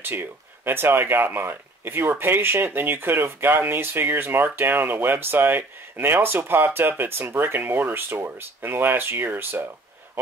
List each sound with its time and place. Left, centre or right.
0.0 s speech: right